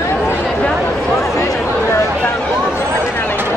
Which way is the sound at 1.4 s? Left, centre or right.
Left.